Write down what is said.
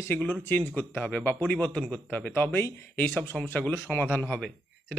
সেগুলোর চেঞ্জ করতে হবে বা পরিবর্তন করতে হবে, তবেই এই সব সমস্যাগুলোর সমাধান হবে। সেটা।